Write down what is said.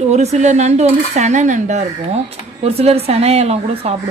ஒரு சில நண்டு வந்து செனை நண்டாக இருக்கும், ஒரு சிலர் செனையெல்லாம் கூட சாப்பிடுவாங்க.